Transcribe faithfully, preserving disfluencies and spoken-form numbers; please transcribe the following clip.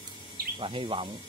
Và hy vọng.